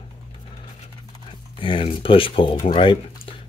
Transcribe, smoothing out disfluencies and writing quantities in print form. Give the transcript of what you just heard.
And push pull, right?